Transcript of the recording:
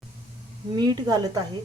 मीठ घालत आहे.